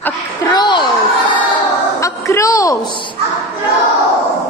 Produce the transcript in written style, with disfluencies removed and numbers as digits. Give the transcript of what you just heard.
Across. Across.